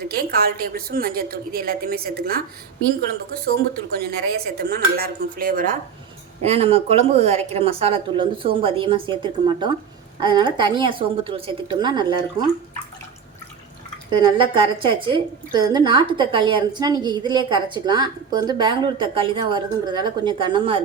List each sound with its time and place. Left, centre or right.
0.1 s speech: right
3.4 s a woman's voice: right; by 12.5 s centre
14.1 s a woman's voice: centre